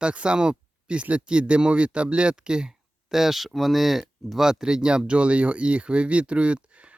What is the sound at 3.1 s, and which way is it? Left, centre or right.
Speech, centre.